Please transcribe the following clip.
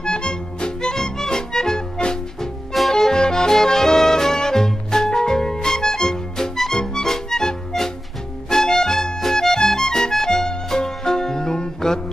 Nunca.